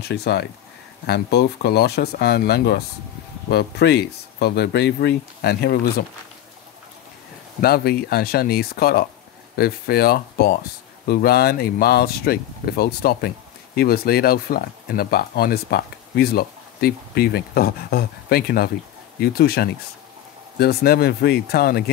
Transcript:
Countryside, and both Colossus and Langarus were praised for their bravery and heroism. Navi and Shanice caught up with their boss, who ran a mile straight without stopping. He was laid out flat on his back. Wieslow, deep breathing. Thank you, Navi. You too, Shanice. Let us never invade town again.